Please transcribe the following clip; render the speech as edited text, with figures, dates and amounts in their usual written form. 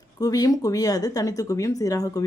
குவியும், குவியாது, தனித்து குவியும், சீராக குவியும்.